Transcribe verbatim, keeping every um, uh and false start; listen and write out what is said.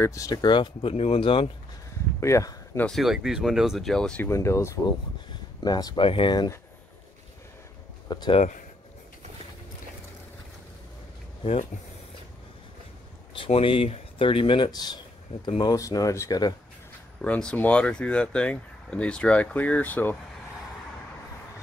Scrape the sticker off and put new ones on. But yeah, no, see, like these windows, the jalousie windows will mask by hand. But uh, yep, twenty, thirty minutes at the most. Now I just gotta run some water through that thing, and these dry clear, so.